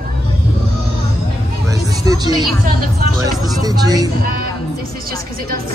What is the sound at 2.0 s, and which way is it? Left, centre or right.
A man's voice, centre.